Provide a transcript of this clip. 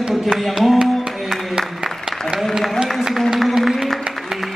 Porque me llamó a través de la radio, se comunicó conmigo.